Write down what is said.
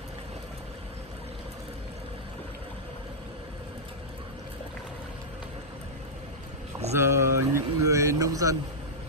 Giờ những người nông dân.